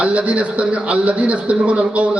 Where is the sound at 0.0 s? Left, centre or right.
Right.